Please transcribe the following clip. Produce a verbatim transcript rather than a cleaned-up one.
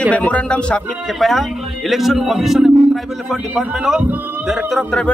Memorandum submit khe paiha Election Commission এবং Tribal Affairs Department o Director of Tribal.